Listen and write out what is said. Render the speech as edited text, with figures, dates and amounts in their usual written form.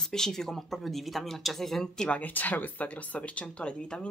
Specifico, ma proprio di vitamina C, si sentiva che c'era questa grossa percentuale di vitamina.